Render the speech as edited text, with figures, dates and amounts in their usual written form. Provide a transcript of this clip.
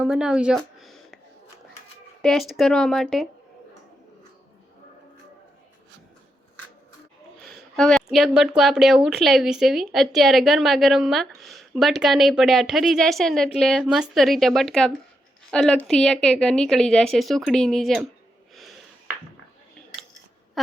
બનાવજો ટેસ્ટ કરવા માટે. હવે એક બટકું આપણે ઉઠલાવી છે. અત્યારે ગરમા ગરમમાં બટકા નહીં પડે, આ ઠરી જાય છે ને એટલે મસ્ત રીતે બટકા અલગથી એક એક નીકળી જાય છે સુખડીની જેમ.